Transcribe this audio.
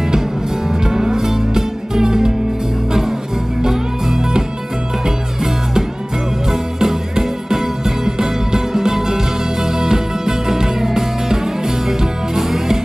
(no speech)